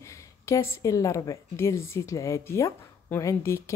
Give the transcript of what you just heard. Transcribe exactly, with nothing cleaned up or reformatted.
كاس الا ربع ديال الزيت العادية، وعندي.